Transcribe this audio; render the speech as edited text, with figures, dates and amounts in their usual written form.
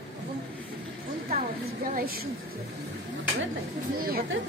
Вон там вот с белой шутки. Вот этой? Нет. Вот это?